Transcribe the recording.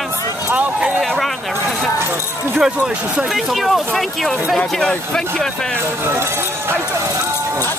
Okay. Runner. Congratulations. Thank you so much. Thank you, thank you, thank you, FM.